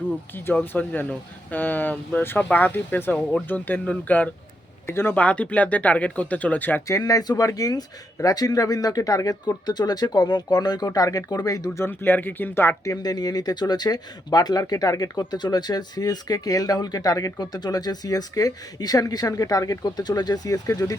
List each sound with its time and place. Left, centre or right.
0.6 s speech: left
4.9 s speech: left
5.1 s speech: centre
6.8 s speech: left
11.9 s speech: left
12.8 s speech: left
20.7 s speech: left